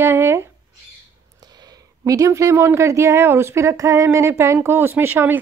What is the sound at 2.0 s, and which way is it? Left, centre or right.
Speech, right.